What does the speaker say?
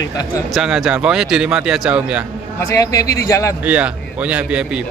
Jangan, jangan. Pokoknya dinikmati aja Om ya. Masih happy-happy di jalan. Iya, pokoknya happy-happy.